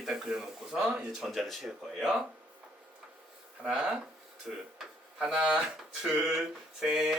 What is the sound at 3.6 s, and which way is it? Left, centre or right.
Speech, centre.